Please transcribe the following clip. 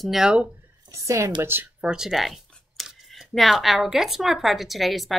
No sandwich for today. Now, our GetSmart project today is by